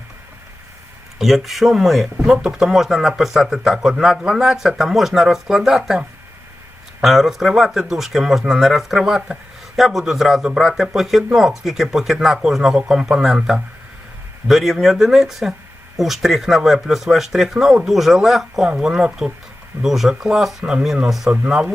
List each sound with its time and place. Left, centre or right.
1.2 s speech: centre
21.2 s speech: right